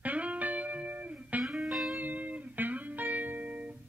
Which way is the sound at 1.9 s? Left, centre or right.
Right.